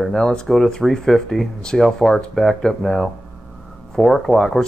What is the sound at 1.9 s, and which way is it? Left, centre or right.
Speech, centre.